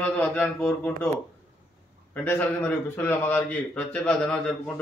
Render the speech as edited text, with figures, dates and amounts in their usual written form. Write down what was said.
వద్దని కోరుకుంటూ వెంకటేశ్వర మరియు పుష్పలీల అమ్మగారికి ప్రత్యేక ధన్యవాదాలు తెలుపుకుంటూ.